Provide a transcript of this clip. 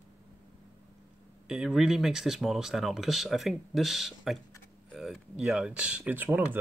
It really makes this model stand out because I think this, yeah, it's one of